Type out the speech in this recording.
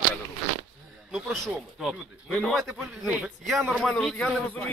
Робити. Ну про що ми? Люди? Ну давайте ну, я нормально, я не розумію.